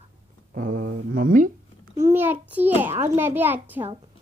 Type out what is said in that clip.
और mummy? Mummy अच्छी है और मैं भी अच्छा हूँ।